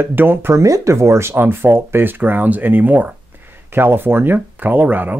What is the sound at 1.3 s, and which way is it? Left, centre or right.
Speech, right.